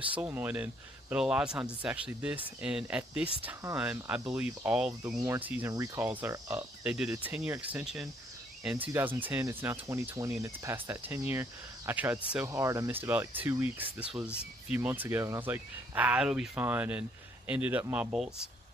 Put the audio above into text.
Solenoid in, but a lot of times it's actually this, and at this time, I believe all of the warranties and recalls are up. They did a 10-year extension in 2010. It's now 2020, and it's past that 10-year. I tried so hard. I missed about like 2 weeks. This was a few months ago, and I was like, ah, it'll be fine, and ended up my bolts.